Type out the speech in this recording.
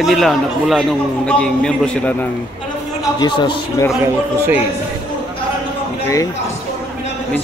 Nila nagmula nung naging miyembro sila ng Jesus Miracle Crusade. Okay?